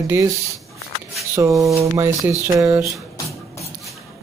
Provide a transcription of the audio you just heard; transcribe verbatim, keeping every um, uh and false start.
This. So my sister.